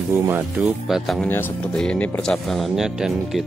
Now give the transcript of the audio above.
Jambu madu batangnya seperti ini percabangannya, dan kita